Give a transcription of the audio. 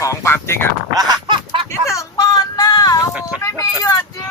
ของฟาร์มจิ๊กอ่ะ คิดถึงบอลน่ะโอ้โหไม่มีหยด